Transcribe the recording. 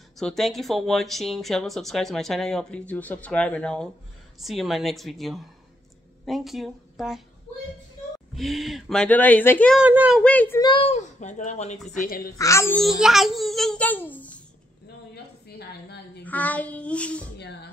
So thank you for watching. If you haven't subscribed to my channel yet, please do subscribe, and I'll see you in my next video. Thank you. Bye. My daughter is like, oh no, wait, no. My daughter wanted to say hello to everyone. No, you have to say hi. Not hi. Yeah.